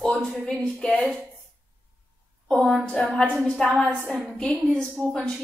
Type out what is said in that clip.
und für wenig Geld. Und hatte mich damals gegen dieses Buch entschieden.